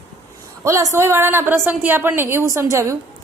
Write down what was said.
ઓલા સોયવાળાના પ્રસંગથી આપણને એવું સમજાવ્યું.